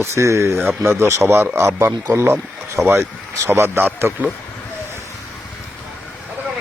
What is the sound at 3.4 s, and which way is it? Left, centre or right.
Speech, right.